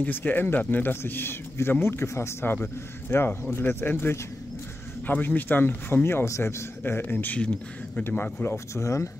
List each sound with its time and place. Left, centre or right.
0.0 s a man's voice: left
7.3 s speech: centre
8.2 s speech: left